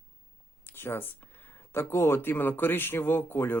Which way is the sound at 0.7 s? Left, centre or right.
Left.